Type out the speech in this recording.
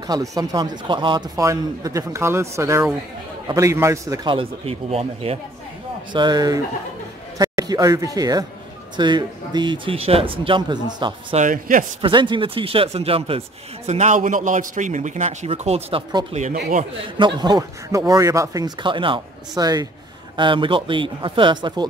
Colours. Sometimes it's quite hard to find the different colours, so they're all, I believe, most of the colours that people want here. So take you over here to the t-shirts and jumpers and stuff. So yes, presenting the t-shirts and jumpers. So now we're not live streaming, we can actually record stuff properly and not worry about things cutting out. So we got the, at first I thought